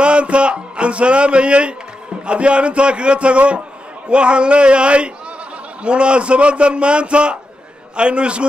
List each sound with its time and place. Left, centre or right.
0.0 s a man's voice: right